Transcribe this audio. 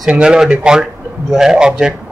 Single और default जो है ऑब्जेक्ट।